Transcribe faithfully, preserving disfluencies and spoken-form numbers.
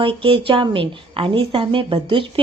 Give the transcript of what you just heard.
હોય કે ચાઉમીન, આની સામે બધું જ.